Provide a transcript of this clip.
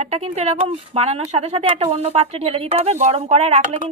একটা কিন্তু এরকম বানানোর সাথে সাথে একটা অন্য পাত্রে ঢেলে দিতে হবে, গরম কড়ায় রাখলে কিন্তু।